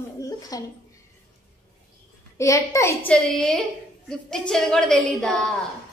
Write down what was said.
ఎందుకని ఎట్టా ఇచ్చేది? గిఫ్ట్ ఇచ్చేది కూడా తెలీదా?